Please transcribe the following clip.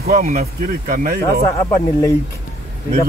Kwa mnafikiri Kanairo. Sasa hapa ni lake. Ni.